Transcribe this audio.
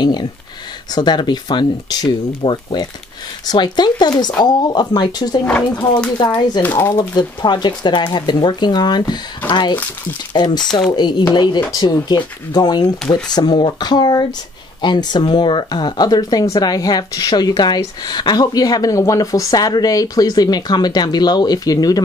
So that'll be fun to work with. So I think that is all of my Tuesday morning haul, you guys, and all of the projects that I have been working on. I am so elated to get going with some more cards and some more other things that I have to show you guys. I hope you're having a wonderful Saturday. Please leave me a comment down below if you're new to